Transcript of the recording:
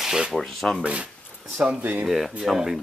Square porch, a sunbeam. Sunbeam. Yeah, Sunbeam.